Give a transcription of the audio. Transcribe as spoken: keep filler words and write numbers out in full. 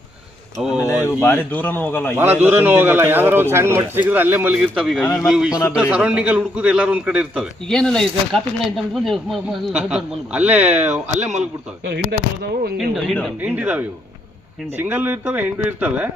ಅವು ಆಮೇಲೆ ಇವು ಬಾರಿ ದೂರನೂ ಹೋಗಲ್ಲ. ಬಹಳ ದೂರನೂ ಹೋಗಲ್ಲ. ಯಾವ್ದಾರ ಒಂದ್ ಸಣ್ಣ ಮಟ್ಟ ಸಿಗಿದ್ರೆ ಅಲ್ಲೇ ಮಲಗಿರ್ತಾವೆ. ಈಗ ಈಗ ನೀವು ಈ ಸುತ್ತ ಸರೌಂಡಿಂಗ್ ಅಲ್ಲಿ ಹುಡುಕಿದ್ರೆ ಎಲ್ಲಾರು ಒಂದ್ ಕಡೆ ಇರ್ತವೆ. ಈಗೇನಿಲ್ಲ, ಈಗ ಕಾಪಿ ಗಿಡ ಅಂತ ಬಂದು ಅಲ್ಲೇ ಅಲ್ಲೇ ಮಲಗ್ಬಿಡ್ತವೆ. ಹಿಂಡ ಹಿಂಡು. ಹಿಂಡಿದಾವೆ ಇವು. ಸಿಂಗಲ್ ಇರ್ತವೆ, ಹಿಂಡು ಇರ್ತವೆ.